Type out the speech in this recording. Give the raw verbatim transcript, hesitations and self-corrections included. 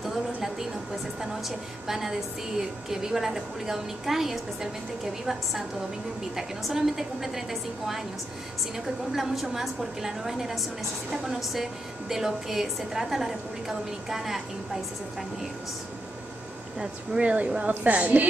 Todos los latinos, pues esta noche van a decir que viva la República Dominicana y especialmente que viva Santo Domingo Invita, que no solamente cumple treinta y cinco años, sino que cumpla mucho más porque la nueva generación necesita conocer de lo que se trata la República Dominicana en países extranjeros. That's really well said.